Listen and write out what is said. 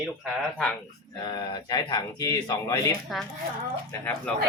ลูกค้าถัง ใช้ถังที่ 200 ลิตร นะคะ นะครับ เราก็